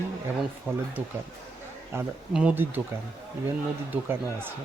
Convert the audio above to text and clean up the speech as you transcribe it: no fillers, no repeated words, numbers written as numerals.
এবং ফলের দোকান আর মুদির দোকান, ইভেন মুদির দোকানও আছে।